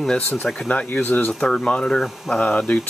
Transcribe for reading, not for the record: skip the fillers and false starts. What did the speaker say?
This since I could not use it as a third monitor due